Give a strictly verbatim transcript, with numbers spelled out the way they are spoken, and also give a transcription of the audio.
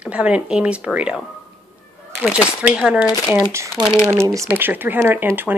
I'm having an Amy's burrito, which is three hundred and twenty, let me just make sure, three hundred and twenty.